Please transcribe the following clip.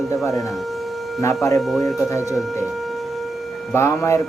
চলতে পারে না, না পারে বউয়ের কথায় চলতে, বাবা মায়ের।